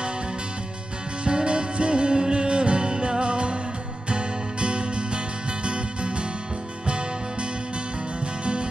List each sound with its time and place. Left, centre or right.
1.2 s music: right